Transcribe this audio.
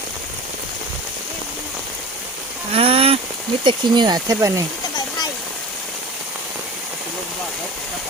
ມີແຕ່ຂີ້ເຫຍື້ອแท้บัดนี้ มีแต่ใบไผ่